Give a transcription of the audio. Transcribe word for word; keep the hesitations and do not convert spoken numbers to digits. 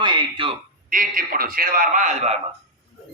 Eight two. Date ఎప్పుడు? శనివారమా ఆదివారమా?